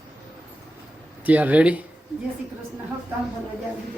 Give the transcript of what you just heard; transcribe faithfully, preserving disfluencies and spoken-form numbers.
તૈયાર રેડી. જય શ્રી કૃષ્ણ. હપ્તા ભરવા જાવી.